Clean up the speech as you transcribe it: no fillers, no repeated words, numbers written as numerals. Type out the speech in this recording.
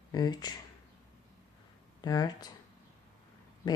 3, 4,